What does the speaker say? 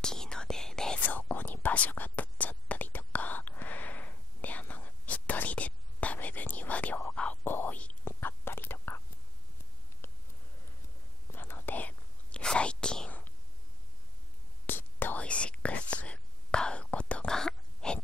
きいので冷蔵庫に場所が取っちゃったりとかで、一人で食べるには量が多いかったりとかなので、最近きっとオイシックス買うことが減っ